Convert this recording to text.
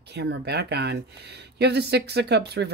Camera back on. You have the Six of Cups reversed.